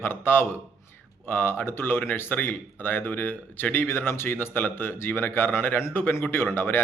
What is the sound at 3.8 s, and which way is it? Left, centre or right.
A man's voice, left.